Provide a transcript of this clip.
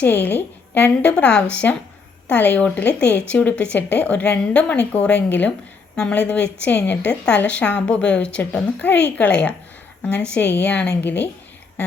Daily 2 പ്രാവശ്യം തലയോട്ടിൽ തേച്ച് പിടിപ്പിച്ചിട്ട് ഒരു 2 മണിക്കൂറെങ്കിലും നമ്മളിത് വെച്ച് കഴിഞ്ഞിട്ട് തല ഷാമ്പു ഉപയോഗിച്ചിട്ടൊന്ന് കഴുകിക്കളയുക. അങ്ങനെ ചെയ്യുകയാണെങ്കിൽ.